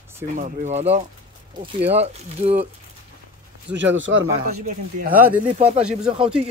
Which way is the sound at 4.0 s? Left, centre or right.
Right.